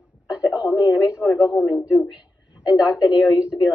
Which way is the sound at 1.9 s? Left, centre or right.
Centre.